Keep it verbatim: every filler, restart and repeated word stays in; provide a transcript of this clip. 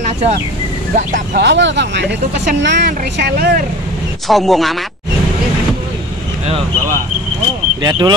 Aja nggak tak bawa kok, Mas, itu pesenan reseller. Sombong amat. Ayo bawa. Oh. Lihat dulu.